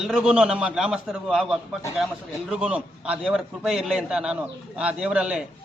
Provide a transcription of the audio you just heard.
ಎಲ್ರಿಗೂ, ನಮ್ಮ ಗ್ರಾಮಸ್ಥರಿಗೂ ಹಾಗೂ ಅಕ್ಕಪಕ್ಕ ಗ್ರಾಮಸ್ಥರು ಎಲ್ರಿಗೂ ಆ ದೇವರ ಕೃಪೆ ಇರಲಿ ಅಂತ ನಾನು ಆ ದೇವರಲ್ಲಿ.